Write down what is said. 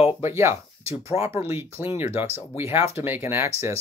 But yeah, to properly clean your ducts, we have to make an access.